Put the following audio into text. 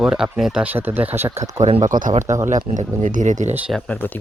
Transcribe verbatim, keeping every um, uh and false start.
পর আপনি তার সাথে দেখা সাক্ষাৎ করেন বা কথাবার্তা হলে আপনি দেখবেন যে ধীরে ধীরে সে আপনার প্রতি।